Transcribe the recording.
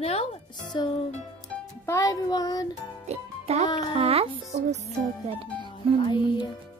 Now, so bye everyone. That class was so good. Bye.